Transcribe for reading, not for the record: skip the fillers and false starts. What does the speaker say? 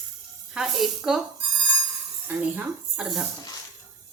हा 1 कप आणि हा अर्धा कप.